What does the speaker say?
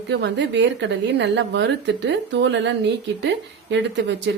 வந்து வேர்க்கடலையை நல்லா வறுத்துட்டு தோலெல்லாம் நீக்கிட்டு எடுத்து வச்சிருக்கேன்.